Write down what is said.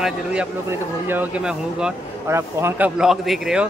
जरूरी आप लोगों को, नहीं तो भूल जाओ कि मैं हूँ कौन और आप कौन का ब्लॉग देख रहे हो।